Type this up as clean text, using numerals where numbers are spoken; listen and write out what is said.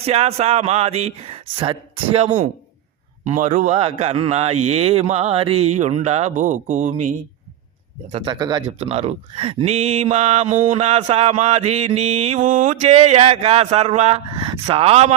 సమాధి సత్యము మరువ కన్నా ఏ మారి ఉండబోకుమి. ఎంత చక్కగా చెప్తున్నారు. నీ మామున సమాధి నీవు చేయక సర్వ.